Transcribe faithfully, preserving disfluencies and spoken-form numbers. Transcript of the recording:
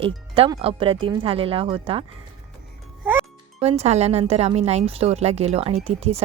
एकदम अप्रतिम झालेला होता. पण झाल्यानंतर आम्ही नाईन फ्लोअरला गेलो आणि तिथे.